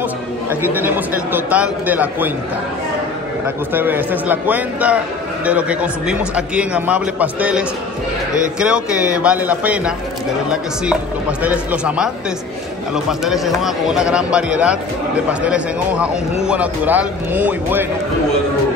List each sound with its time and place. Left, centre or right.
0.7 s a man's voice: centre
3.7 s a man's voice: centre
11.4 s a man's voice: centre